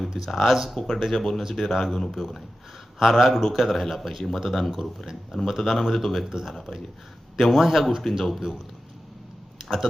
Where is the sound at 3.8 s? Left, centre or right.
Centre.